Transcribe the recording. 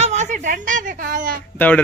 मौसी डंडा दिखा।